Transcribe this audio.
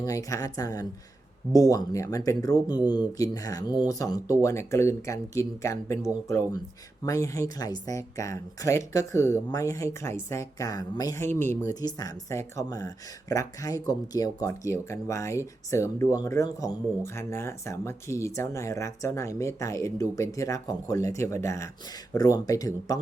ไงคะอาจารย์ บ่วงเนี่ยมันเป็นรูปงูกินหางงูสองตัวเนี่ยกลืนกันกินกันเป็นวงกลม ไม่ให้ใครแทรกกลาง เคล็ดก็คือไม่ให้ใครแทรกกลาง ไม่ให้มีมือที่สามแทรกเข้ามา รักใคร่กลมเกลียวกอดเกี่ยวกันไว้ เสริมดวงเรื่องของหมู่คณะสามัคคีเจ้านายรักเจ้านายเมตตาเอ็นดูเป็นที่รักของคนและเทวดา รวมไปถึงป้อง